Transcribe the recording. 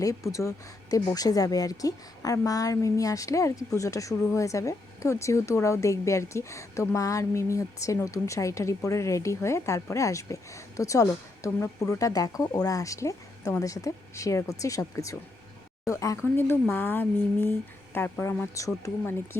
পুজোতে বসে যাবে আর কি। আর মা আর মিমি আসলে আর কি পুজোটা শুরু হয়ে যাবে। তো যেহেতু ওরাও দেখবে আর কি, তো মা আর মিমি হচ্ছে নতুন শাড়ি টাড়ি পরে রেডি হয়ে তারপরে আসবে। তো চলো তোমরা পুরোটা দেখো, ওরা আসলে তোমাদের সাথে শেয়ার করছি সব কিছু। তো এখন কিন্তু মা, মিমি, তারপর আমার ছোটু মানে কি।